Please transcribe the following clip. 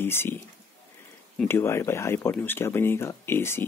BC divide by hypotenuse क्या बनेगा AC।